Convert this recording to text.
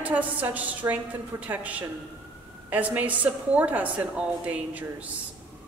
Us such strength and protection as may support us in all dangers.